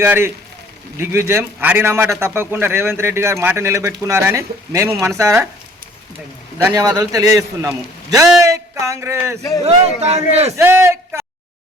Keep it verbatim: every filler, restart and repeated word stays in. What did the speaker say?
గారి దిగ్విజయం. ఆడిన మాట తప్పకుండా రేవంత్ రెడ్డి గారి మాట నిలబెట్టుకున్నారని మేము మనసారా ధన్యవాదాలు తెలియజేస్తున్నాము. జై కాంగ్రెస్, జై కాంగ్రెస్, జై.